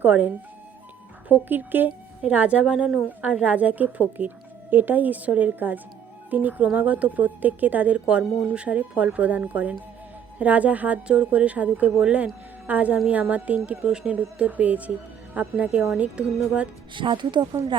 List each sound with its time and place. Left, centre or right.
0.0 s speech: right
1.3 s speech: right
2.2 s a woman's voice: right
7.9 s a woman's voice: right
14.1 s a woman's voice: right